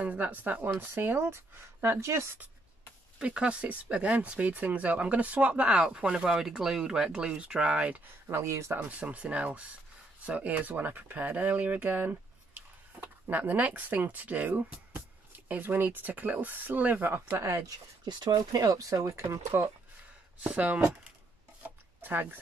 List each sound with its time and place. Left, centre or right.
0.0 s speech: right
3.2 s speech: centre
8.3 s speech: right
8.7 s speech: right
18.3 s speech: right
20.4 s speech: centre
21.6 s chopping: right